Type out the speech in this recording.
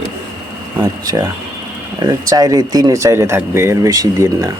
আচ্ছা, চাইরে তিনে চাইরে থাকবে, এর বেশি দিন না।